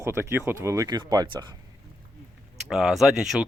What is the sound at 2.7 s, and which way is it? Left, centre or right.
Speech, centre.